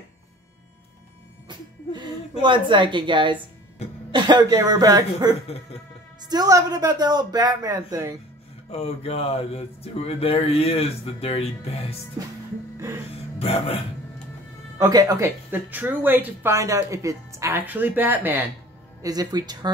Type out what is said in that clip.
1 second, guys. Okay, we're back. We're still laughing about that whole Batman thing. Oh god, that's too. There he is, the dirty bastard. Batman. Okay. The true way to find out if it's actually Batman is if we turn.